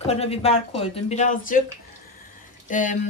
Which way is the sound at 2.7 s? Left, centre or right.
Left.